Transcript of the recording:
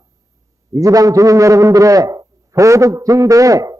이 지방 주민 여러분들의 소득 증대에